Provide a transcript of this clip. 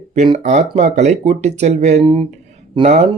பின் ஆத்மாக்களை கூட்டிச் செல்வேன். நான்.